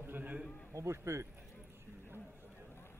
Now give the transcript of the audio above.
On bouge plus.